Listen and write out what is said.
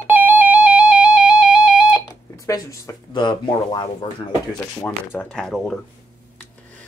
It's basically just the more reliable version of the 261, but it's a tad older.